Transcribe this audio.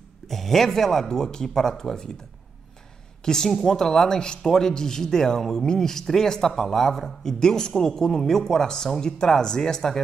Revelador aqui para a tua vida, que se encontra lá na história de Gideão. Eu ministrei esta palavra e Deus colocou no meu coração de trazer esta